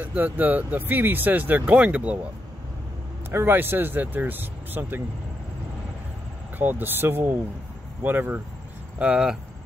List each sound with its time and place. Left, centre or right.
0.0 s speech: right
3.3 s speech: right
6.6 s speech: right
8.9 s speech: centre